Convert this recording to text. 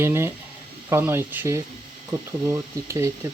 Yeni pano içi kutulu dikey tip.